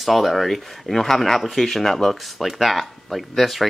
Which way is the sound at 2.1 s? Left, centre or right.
Centre.